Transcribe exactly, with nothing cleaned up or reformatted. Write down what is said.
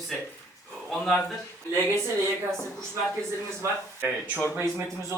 Onlardır. L G S ve Y K S kurs merkezlerimiz var. E, çorba hizmetimiz.